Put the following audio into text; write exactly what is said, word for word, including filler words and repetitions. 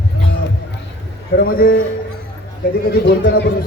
खरं म्हणजे कधी कधी बोलताना पण.